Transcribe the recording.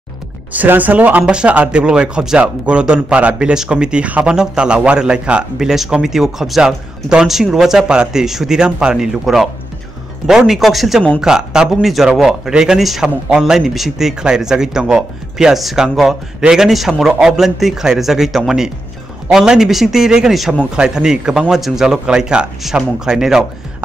Srangsalo Ambassa RW bai khobjak Gorodon Para Village Committee habanok tala warlaikha Village Committee o khobjak Donsing Ruwaja Para tei Sudiram Parani lukurok. Borni koksilcha mungkha tabukni jorao regani samung online ni bisingtwi khlai rwjagwi tongo, phiya swkango regani samungro offline twi khlai rwjagwi tongmani. Online ni bisingtwi regani samung khlaithani kwbangma jwngjalo kwlaikha samung khlainairok.